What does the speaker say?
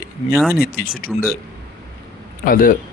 ഞാൻ എത്തിച്ചിട്ടുണ്ട്. അത്.